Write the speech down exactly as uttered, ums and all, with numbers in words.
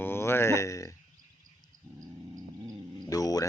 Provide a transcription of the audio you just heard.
ย ดูนะ